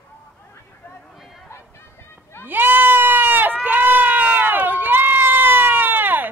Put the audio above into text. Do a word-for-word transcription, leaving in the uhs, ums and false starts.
Yes, go! Yes!